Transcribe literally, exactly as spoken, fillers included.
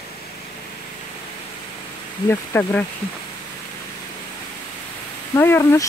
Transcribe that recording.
Для фотографий. Наверное,